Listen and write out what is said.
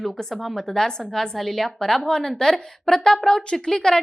लोकसभा मतदारसंघात झालेल्या पराभवानंतर प्रतापराव चिखलीकरांची.